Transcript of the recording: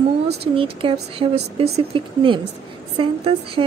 Most knit caps have specific names. Santa's hat.